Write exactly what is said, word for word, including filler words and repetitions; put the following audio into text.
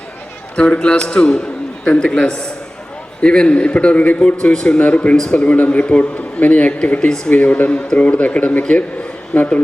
Third class to tenth class. Even ఇప్పటివరకు report చూసి ఉన్నారు, principal madam report. Many activities we have done throughout the academic year, not.